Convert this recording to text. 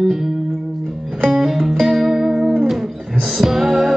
Smile.